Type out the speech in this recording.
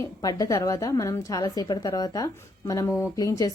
పడ్డ తర్వాత మనం చాలాసేపటి తర్వాత మనము క్లీన్.